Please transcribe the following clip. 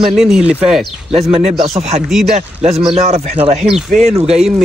ننهي اللي فات، لازم نبدا صفحة جديدة، لازم نعرف إحنا رايحين فين وجايين.